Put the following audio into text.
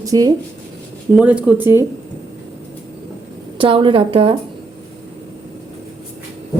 কুচি, মরিচ কুচি, চাউলের আটা।